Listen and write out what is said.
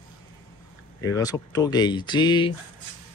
얘가 속도 게이지.